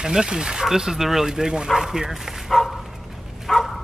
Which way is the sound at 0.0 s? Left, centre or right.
Centre.